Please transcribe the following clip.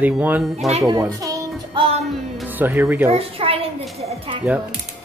One, Marco 1. Change, So here we go. First trident to attack mode.